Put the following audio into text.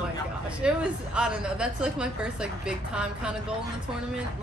My gosh, it was, I don't know, that's like my first like big time kind of goal in the tournament.